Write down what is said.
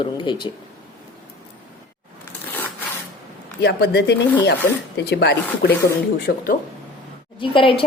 करून घ्यायचे. या पद्धतीनेही आपण त्याचे बारीक तुकडे करून घेऊ शकतो. भाजी करायची.